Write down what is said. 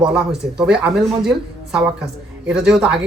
বলা হয়েছে। তবে আমেল মঞ্জিল সাওয়াক খাস, এটা যেহেতু আগে।